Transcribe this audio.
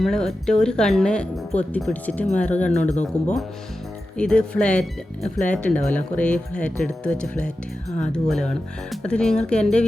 നമ്മൾ ഒറ്റ ഒരു കണ്ണ് പൊത്തി പിടിച്ചിട്ട് മറു കണ്ണുകൊണ്ട് നോക്കുമ്പോൾ ഇത് ഫ്ലാറ്റ് ഉണ്ടാവുമല്ലോ, കുറേ ഫ്ലാറ്റ് എടുത്ത് വെച്ച ഫ്ലാറ്റ്, അതുപോലെ കാണും. അത് നിങ്ങൾക്ക് എന്റെ.